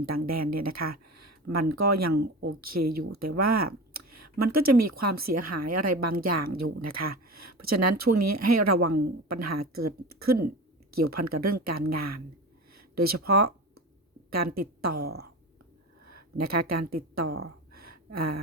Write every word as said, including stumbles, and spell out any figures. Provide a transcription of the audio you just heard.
ต่างแดนเนี่ยนะคะ มันก็ยังโอเคอยู่แต่ว่า มันก็จะมีความเสียหายอะไรบางอย่างอยู่นะคะ เพราะฉะนั้นช่วงนี้ให้ระวังปัญหาเกิดขึ้นเกี่ยวพันกับเรื่องการงาน โดยเฉพาะ การติดต่อ นะคะ การติดต่อ อา